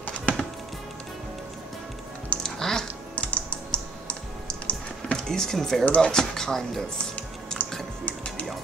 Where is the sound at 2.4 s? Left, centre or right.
Centre.